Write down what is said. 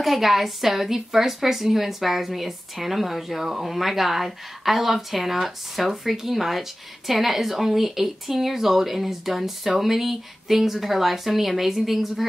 Okay guys, so the first person who inspires me is Tana Mongeau. Oh my god, I love Tana so freaking much. Tana is only 18 years old and has done so many things with her life, so many amazing things with her